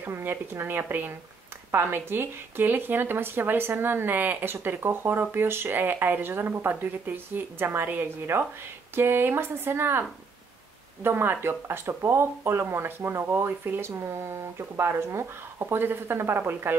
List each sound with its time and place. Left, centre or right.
0.0 s speech: right